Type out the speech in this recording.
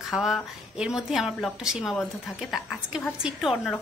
খাওয়া, এর মধ্যে আমার ব্লগটা সীমাবদ্ধ থাকে। তা আজকে ভাবছি একটু অন্যরকম।